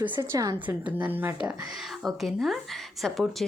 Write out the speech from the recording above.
చూసే ఛాన్స్ ఉంటుందన్నమాట. ఓకేనా? సపోర్ట్.